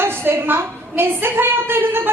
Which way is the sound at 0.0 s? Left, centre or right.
Right.